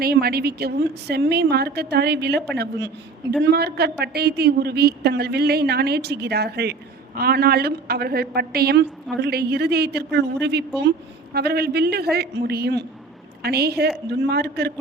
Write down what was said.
மடிவிக்கவும் செம்மை மார்க்கத்தாரை விழப்பண்ணவும் துன்மார்க்கர் பட்டயத்தை உருவி தங்கள் வில்லை நாணேற்றுகிறார்கள். ஆனாலும் அவர்கள் பட்டயம் அவர்களுடைய இருதயத்திற்குள் உருவிப்போம், அவர்கள் வில்லுகள் முறியும். அநேக துன்மார்க்கர்.